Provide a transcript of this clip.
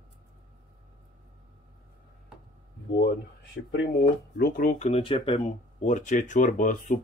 Bun, și primul lucru când începem orice ciorbă, supă,